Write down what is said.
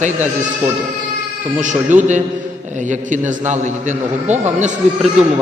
Це йде зі Сходу, тому що люди, які не знали єдиного Бога, вони собі придумували.